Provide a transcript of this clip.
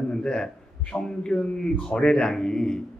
했는데 평균 거래량이